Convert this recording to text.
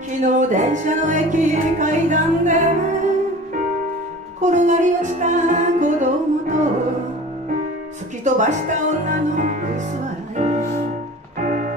昨日電車の駅階段で転がり落ちた子供と突き飛ばした女の薄笑い。